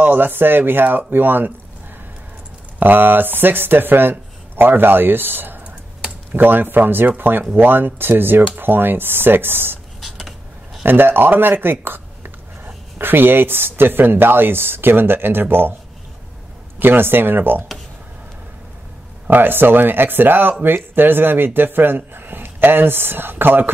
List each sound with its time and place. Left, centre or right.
0.0 s speech: right
2.8 s speech: right
9.9 s a sound: centre
10.8 s speech: right
16.8 s speech: right
19.2 s speech: right